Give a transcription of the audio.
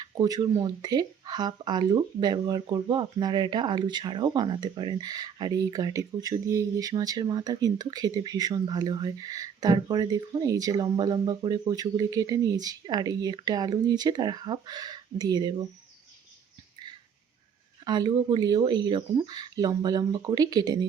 কচুর মধ্যে হাফ আলু ব্যবহার করব, আপনারা এটা আলু ছাড়াও বানাতে পারেন। আর এই গাটি কচু দিয়ে ইলিশ মাছের মাথা কিন্তু খেতে ভীষণ ভালো হয়। তারপরে দেখুন এই যে লম্বা লম্বা করে কচুগুলি কেটে নিয়েছি, আর এই একটা আলু নিয়েছি, তার হাফ দিয়ে দেব। আলুগুলিও এইরকম লম্বা লম্বা করে কেটে নিচ্ছি।